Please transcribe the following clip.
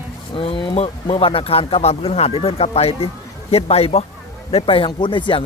เมื่อวันอังคารกับวันพฤหัสที่เพิ่นกลับไปติเฮ็ดใบบ่ได้ไปทางพุ้นได้เสีย